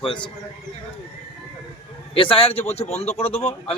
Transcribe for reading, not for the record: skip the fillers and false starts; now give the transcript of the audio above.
হয়েছে। এসআইআর যে বলছে বন্ধ করে দেবো, আমি।